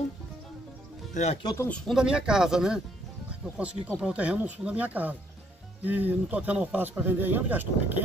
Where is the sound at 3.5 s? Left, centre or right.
Right.